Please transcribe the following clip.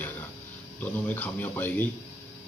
का, दोनों में खामियां पाई गई।